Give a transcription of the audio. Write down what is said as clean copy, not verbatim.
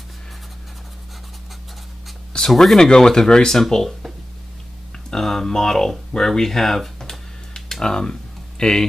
So we're going to go with a very simple model where we have a